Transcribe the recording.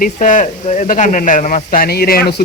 ഇത് കണ്ടിട്ടുണ്ടായിരുന്നു മസ്താനി രേണു.